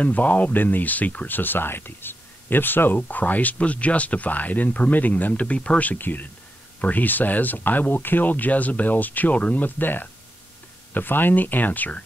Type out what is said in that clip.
Involved in these secret societies? If so, Christ was justified in permitting them to be persecuted, for he says, "I will kill Jezebel's children with death." To find the answer,